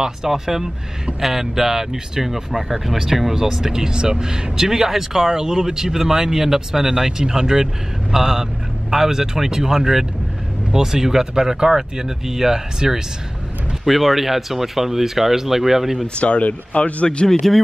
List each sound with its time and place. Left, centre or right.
0.3 s speech: centre
3.7 s speech: right
13.8 s speech: centre
16.2 s speech: left